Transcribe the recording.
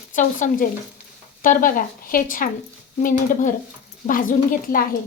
चव समजेल. तर बघा, हे छान मिनिटभर भाजून घेतलं आहे.